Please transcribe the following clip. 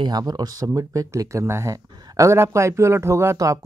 यहाँ पर और सबमिट पे क्लिक करना है। अगर आपका आईपीओ अलॉट होगा तो आपको।